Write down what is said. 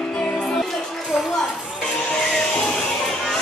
Number 1.